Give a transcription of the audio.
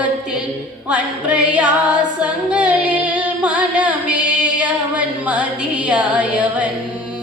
വൻപ്രയാസങ്ങളിൽ മനമേ അവൻ മതിയായവൻ.